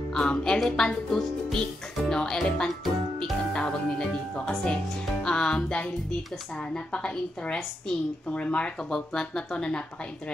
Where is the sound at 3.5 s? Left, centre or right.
Centre.